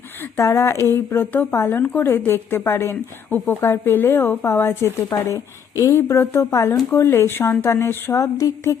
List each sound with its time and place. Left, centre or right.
0.3 s a woman's voice: left
1.8 s speech: left
2.0 s a woman's voice: left
6.0 s a woman's voice: left
8.2 s a woman's voice: left